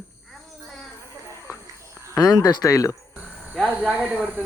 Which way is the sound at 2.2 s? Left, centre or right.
Left.